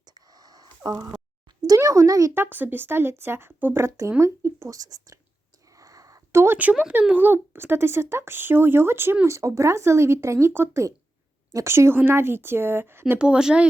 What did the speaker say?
До нього навіть так собі ставляться побратими і посестри. То чому б не могло б статися так, що його чимось образили вітряні коти, якщо його навіть не поважають?